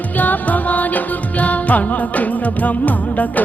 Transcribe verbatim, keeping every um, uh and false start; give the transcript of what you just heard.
Bhavani Durga. అండపిండ బ్రహ్మాండ.